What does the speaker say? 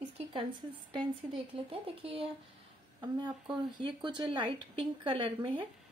इसकी कंसिस्टेंसी देख लेते हैं। देखिए अब मैं आपको, ये कुछ light pink colour में है।